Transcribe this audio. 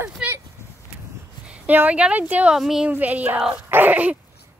You know, we gotta do a meme video.